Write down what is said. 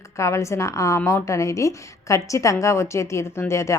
కావలసిన ఆ అమౌంట్ అనేది ఖచ్చితంగా వచ్చే తీరుతుంది. అది.